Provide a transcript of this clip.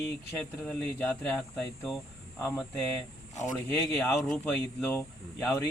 ಈ ಕ್ಷೇತ್ರದಲ್ಲಿ ಜಾತ್ರೆ ಆಗ್ತಾ ಇತ್ತು, ಮತ್ತು ಅವಳು ಹೇಗೆ ಯಾವ ರೂಪ ಇದ್ಲು, ಯಾವ ರೀತಿ.